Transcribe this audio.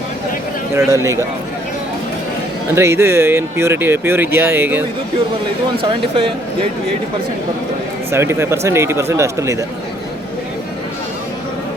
ಎರಡಲ್ಲಿ ಈಗ. ಅಂದರೆ ಇದು ಏನು ಪ್ಯೂರಿಟಿ, ಪ್ಯೂರ್ ಇದೆಯಾ ಹೇಗೆ? ಇದು ಪ್ಯೂರ್ ಬರಲ್ಲ, ಇದು ಒಂದು 75, 80% ಬರುತ್ತೆ. 75%, 80% ಅಷ್ಟರಲ್ಲಿದೆ.